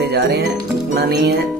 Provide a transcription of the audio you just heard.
जा रहे हैं, रुकना नहीं है।